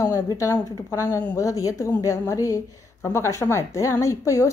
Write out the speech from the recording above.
அவங்க வீட்டெல்லாம் விட்டுட்டு போகிறாங்கங்கும்போது அதை ஏற்றுக்க முடியாத மாதிரி ரொம்ப கஷ்டமாயிடுது. ஆனால் இப்போ.